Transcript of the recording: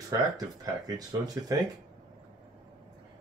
Attractive package, don't you think?